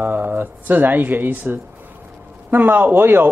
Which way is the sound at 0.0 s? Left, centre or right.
Right.